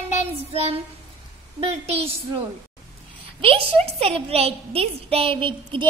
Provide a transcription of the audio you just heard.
Independence from British rule. We should celebrate this day with great